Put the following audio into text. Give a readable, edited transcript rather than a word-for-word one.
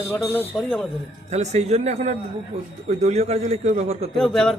গঠনের পরই আমরা ধরেছি। তাহলে সেই জন্য এখন আর ওই দলীয় কার্যালয় কেউ ব্যবহার করতে কেউ ব্যবহার।